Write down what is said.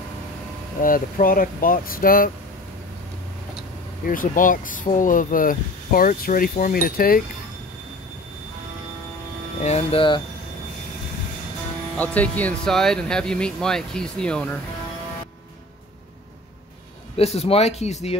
The product boxed up. Here's a box full of parts ready for me to take. And I'll take you inside and have you meet Mike. He's the owner. This is Mike. He's the